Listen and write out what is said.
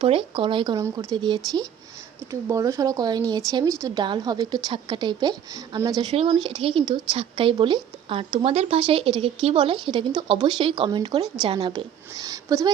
পরে কড়াই গরম করতে দিয়েছি। একটু বড় সড়ো কড়াই নিয়েছি আমি, যেহেতু ডাল হবে একটু ছাক্কা টাইপের। আমরা যশোরের মানুষ এটাকে কিন্তু ছাক্কাই বলি, আর তোমাদের ভাষায় এটাকে কি বলে সেটা কিন্তু অবশ্যই কমেন্ট করে জানাবে। প্রথমে।